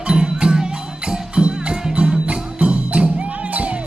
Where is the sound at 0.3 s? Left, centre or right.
Centre.